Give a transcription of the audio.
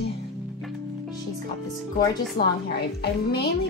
She's got this gorgeous long hair. I mainly